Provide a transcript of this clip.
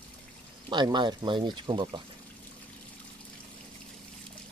Mai mari, mai mici, cum vă plac.